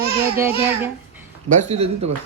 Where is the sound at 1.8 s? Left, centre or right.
Right.